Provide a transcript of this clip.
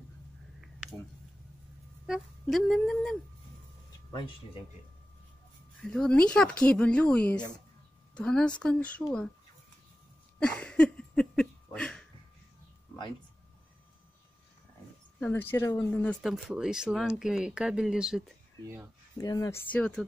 Nimm, nimm, nimm, nimm. Mein Schnürsenkel. Hallo, nicht abgeben, Louis. Ja. Du hast keine Schuhe. Was? Meins. Она вчера вон у нас там и шланг, и кабель лежит. Ja. И она все тут.